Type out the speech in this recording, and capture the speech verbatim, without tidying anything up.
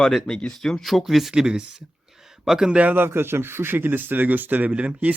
İfade etmek istiyorum. Çok riskli bir hisse. Bakın değerli arkadaşlarım, şu şekilde size gösterebilirim.